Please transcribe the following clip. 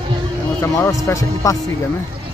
É uma das maiores festas de Ipatinga, né?